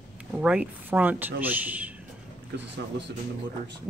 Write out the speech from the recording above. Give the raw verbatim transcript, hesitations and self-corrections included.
Right front. I like it because it's not listed in the motors.